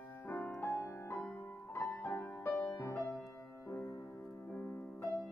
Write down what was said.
(no speech)